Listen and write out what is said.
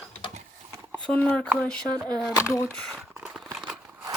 Sonra arkadaşlar Dodge.